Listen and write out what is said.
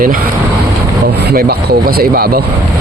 Ayun. Oh, may backhoe pa sa ibabaw.